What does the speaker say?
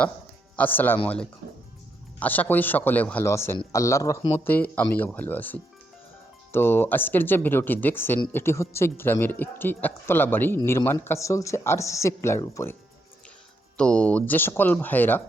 আসসালামু আলাইকুম। আশা করি সকলে ভালো আছেন। আল্লাহর রহমতে আমিও ভালো আছি। তো আজকের যে ভিডিওটি দেখছেন এটি হচ্ছে গ্রামের একটি একতলা বাড়ি নির্মাণ কাজ চলছে আরসিসি পিলারের উপরে। তো যে সকল ভাইরা